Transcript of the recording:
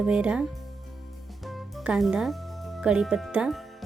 वेरा, कांदा, कढीपत्ता.